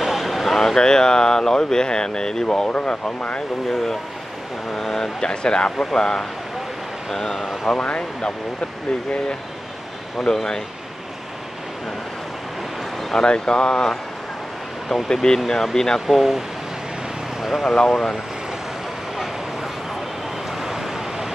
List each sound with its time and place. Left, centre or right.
0.0 s a sound: centre
0.6 s speech: centre
2.7 s speech: left
4.7 s speech: centre
7.7 s speech: left
10.1 s speech: centre
13.2 s speech: left
15.2 s speech: centre
16.1 s speech: centre
17.6 s speech: centre
20.6 s a sound: centre